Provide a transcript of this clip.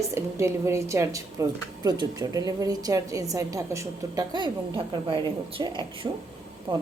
এবং delivery charge প্রযোজ্য। Delivery charge inside Dhaka 70 টাকা এবং ঢাকার বাইরে হচ্ছে 100।